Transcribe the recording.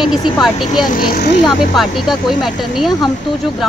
किसी पार्टी के अगेंस्ट हूँ, यहाँ पे पार्टी का कोई मैटर नहीं है। हम तो जो ग्राउंड